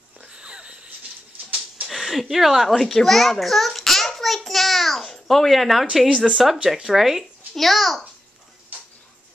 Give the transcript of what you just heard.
You're a lot like your brother. Cook Affleck now. Oh yeah, now change the subject, right? No.